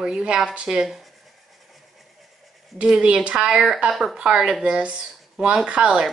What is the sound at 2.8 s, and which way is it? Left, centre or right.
Speech, centre.